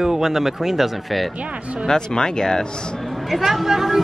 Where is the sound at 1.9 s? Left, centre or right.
Left.